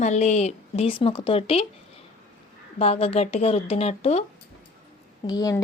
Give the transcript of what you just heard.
మళ్ళీ డీస్ ముక్కతోటి బాగా గట్టిగా రుద్దినట్టు గీయండి.